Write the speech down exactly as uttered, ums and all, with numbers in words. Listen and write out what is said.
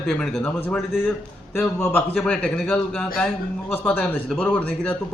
Payment करना. Municipality तेजेर ते बाकीचे पळय टॅक्निकल कांय वचपा तयार नाशिल्ले, बरोबर न्ही? कित्याक तूं.